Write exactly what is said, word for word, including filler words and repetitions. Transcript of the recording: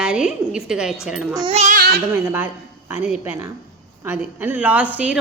గిఫ్ట్గా ఇచ్చారనమాట. అర్థమైందా? బాగా బాగానే చెప్పానా? అది అంటే లాస్ట్ ఇయర్.